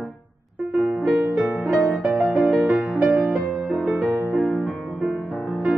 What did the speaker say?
(no speech)